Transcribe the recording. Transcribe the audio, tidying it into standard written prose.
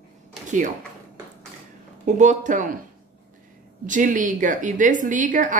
Aqui, ó. O botão de liga e desliga.